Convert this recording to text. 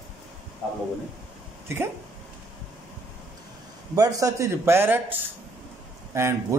आप लोगों ने, ठीक है। Bird such as parrots and.